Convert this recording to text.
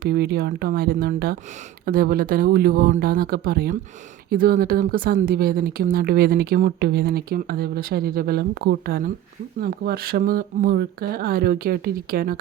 Video ആണ് കേട്ടോ. മരുന്നുണ്ട, അതേപോലെ തന്നെ ഉലുവ ഉണ്ടാന്നൊക്കെ പറയും. ഇത് വന്നിട്ട് നമുക്ക് സന്ധിവേദനയ്ക്കും നടുവേദനയ്ക്കും മുട്ടുവേദനയ്ക്കും അതേപോലെ ശരീരബലം കൂട്ടാനും നമുക്ക് വർഷം മുഴുക്കെ ആരോഗ്യമായിട്ടിരിക്കാനൊക്കെ.